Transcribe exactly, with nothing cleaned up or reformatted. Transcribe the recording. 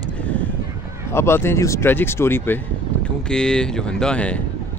अब आते हैं जी उस ट्रेजिक स्टोरी पे, तो क्योंकि जो हंदा हैं।